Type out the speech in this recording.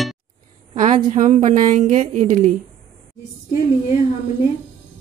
आज हम बनाएंगे इडली, जिसके लिए हमने।